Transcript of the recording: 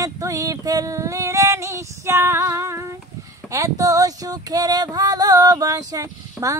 তুই ফেললি রে নিঃশ্বাস, এত সুখের ভালোবাসায়।